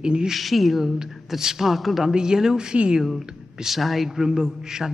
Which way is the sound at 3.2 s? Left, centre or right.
Centre.